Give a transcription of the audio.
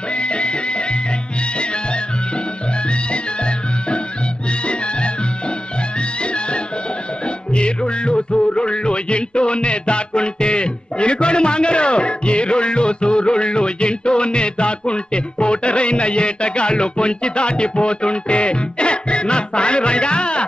ఈరుళ్ళు సూరుళ్ళు ఇంటూనే దాక్కుంటే ఇనుకోండి మాంగారు, ఈరుళ్ళు సూరుళ్ళు ఇంటూనే దాక్కుంటే కోటరైన ఏటగాళ్ళు పొంచి దాటిపోతుంటే నా సాలి రంగా.